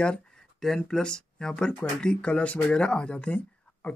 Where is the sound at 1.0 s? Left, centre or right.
Centre.